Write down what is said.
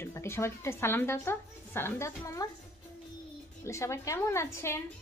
বাকি সবাইকে একটা সালাম দাও তো, সালাম দাও তো মাম্মা। বলে সবাই কেমন আছেন?